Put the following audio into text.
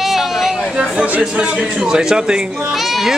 Say something.